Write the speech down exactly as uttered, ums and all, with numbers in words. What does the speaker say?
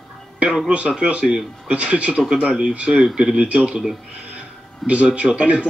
Первый груз отвез, и который что только дали, и все, и перелетел туда. Без отчета.